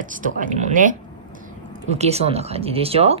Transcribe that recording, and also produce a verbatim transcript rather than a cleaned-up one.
ちとかにもね、受けそうな感じでしょ。